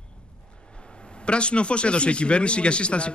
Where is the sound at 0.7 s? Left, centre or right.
Left.